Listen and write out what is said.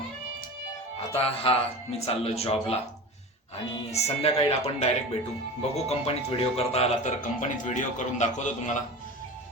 आता हा मी चाललो जॉबला आणि संध्याकाळी आपण डायरेक्ट भेटू. बघू, कंपनीत व्हिडिओ करता आला तर कंपनीत व्हिडिओ करून दाखवतो तुम्हाला.